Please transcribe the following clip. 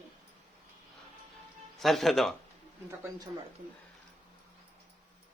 సరిపోద్దామా? ఇంకా కొంచెం పడుతుంది.